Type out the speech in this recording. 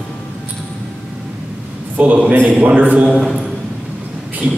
Full of many wonderful people.